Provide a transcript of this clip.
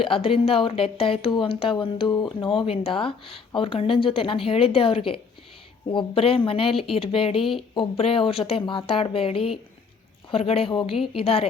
ಅದರಿಂದ ಅವ್ರ ಡೆತ್ ಆಯಿತು ಅಂತ ಒಂದು ನೋವಿಂದ ಅವ್ರ ಗಂಡನ ಜೊತೆ ನಾನು ಹೇಳಿದ್ದೆ ಅವ್ರಿಗೆ, ಒಬ್ಬರೇ ಮನೇಲಿ ಇರಬೇಡಿ, ಒಬ್ಬರೇ ಅವ್ರ ಜೊತೆ ಮಾತಾಡಬೇಡಿ, ಹೊರಗಡೆ ಹೋಗಿ ಇದ್ದಾರೆ.